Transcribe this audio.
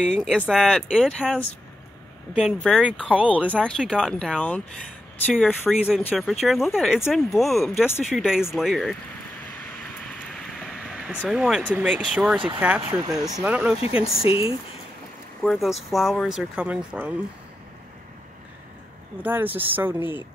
Is that it has been very cold. It's actually gotten down to your freezing temperature. And look at it, it's in bloom just a few days later. And so I wanted to make sure to capture this. And I don't know if you can see where those flowers are coming from. But that is just so neat.